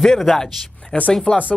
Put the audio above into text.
Verdade. Essa inflação